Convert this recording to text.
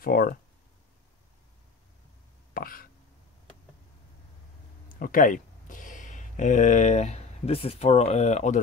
4. Pach. Okay, this is for other.